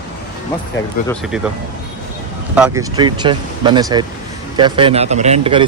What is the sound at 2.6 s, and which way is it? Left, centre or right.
Speech, centre.